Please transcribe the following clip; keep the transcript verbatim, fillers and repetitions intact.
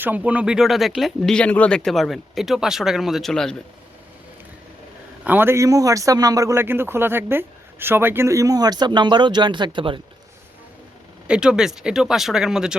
সম্পূর্ণ ভিডিওটা দেখলে ডিজাইনগুলো দেখতে পারবেন। এটাও পাঁচশো টাকার মধ্যে চলে আসবে। আমাদের ইমো হোয়াটসঅ্যাপ নাম্বারগুলো কিন্তু খোলা থাকবে, সবাই কিন্তু ইমো হোয়াটসঅ্যাপ নাম্বারও জয়েন্ট থাকতে পারেন। এটাও বেস্ট, এটাও পাঁচশো টাকার মধ্যে চলে।